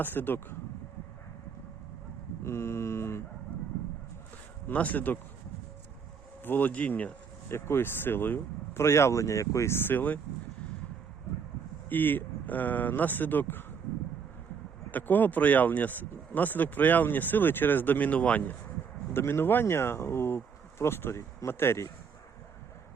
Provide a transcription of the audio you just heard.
Наслідок володіння якоюсь силою, проявлення якоїсь сили і наслідок такого проявлення, наслідок проявлення сили через домінування. Домінування у просторі, матерії.